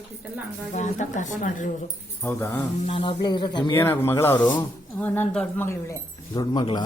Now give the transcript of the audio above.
ಅಂತ ಕರ್ಸ್ಕೊಂಡ್ರು ಇವರು. ಹೌದಾ? ನಾನು ಒಬ್ಳೇ ಇರೋದು. ನಿಮ್ಗೇನಾಗ ಮಗಳ ಅವರು? ಹ್ಞೂ, ನನ್ನ ದೊಡ್ಡ ಮಗಳು ಇವಳೆ. ದೊಡ್ಡ ಮಗಳ?